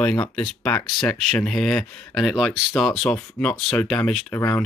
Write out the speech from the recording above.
Going up this back section here, and it like starts off not so damaged around.